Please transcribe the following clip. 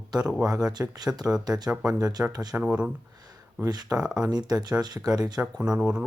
उत्तर, वाघाचे क्षेत्र त्याच्या पंजाच्या ठशांवरून, विष्ठा आणि त्याच्या शिकारीच्या खुणांवरून.